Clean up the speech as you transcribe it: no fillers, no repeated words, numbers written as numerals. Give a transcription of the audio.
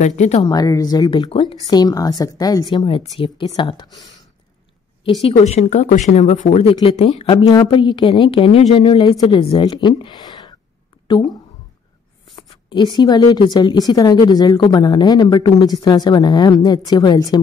करते हैं तो हमारा रिजल्ट बिल्कुल सेम आ सकता है एलसीएम और एचसीएफ के साथ। इसी क्वेश्चन का क्वेश्चन नंबर 4 देख लेते हैं। अब यहाँ पर ये कह रहे हैं can you generalize the result in 2। इसी वाले रिजल्ट, इसी तरह के रिजल्ट को बनाना है नंबर 2 में जिस तरह से बनाया है हमने एचसीएफ और एलसीएम।